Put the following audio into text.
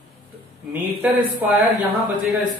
Metre square यहां बचेगा।